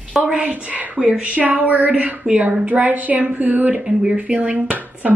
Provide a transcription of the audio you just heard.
All right, we are showered, we are dry shampooed, and we are feeling